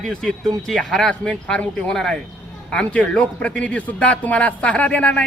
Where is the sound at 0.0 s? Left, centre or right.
Centre.